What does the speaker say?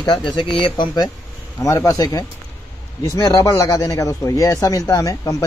का, जैसे कि ये पंप है हमारे पास एक है जिसमें रबड़ लगा देने का दोस्तों, ये ऐसा मिलता है हमें कंपनी।